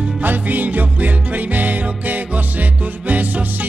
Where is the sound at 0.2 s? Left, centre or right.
Right.